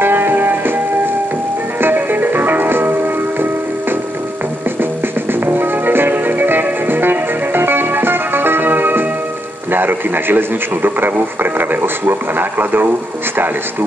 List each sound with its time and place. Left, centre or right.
0.0 s music: right
1.8 s music: right
5.4 s music: right
9.7 s radio: right
11.7 s speech: right